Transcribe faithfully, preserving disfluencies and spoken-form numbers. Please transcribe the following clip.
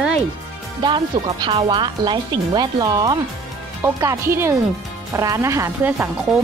ย ด้านสุขภาวะและสิ่งแวดล้อม โอกาสที่ หนึ่ง ร้านอาหารเพื่อสังคม